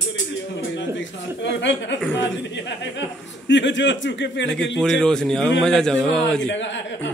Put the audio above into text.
ये जो सूखे पेड़ के पूरी रोशनी आवे, मजा जावे बाबा जी।